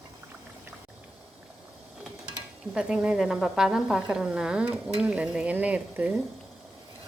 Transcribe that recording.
பார்த்திங்கன்னா இதை நம்ம பதம் பார்க்குறோன்னா ஒன்றும் இல்லை, இந்த எண்ணெய் எடுத்து.